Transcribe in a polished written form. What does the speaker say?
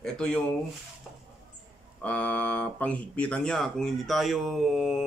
Ito yung panghigpitan niya. Kung hindi tayo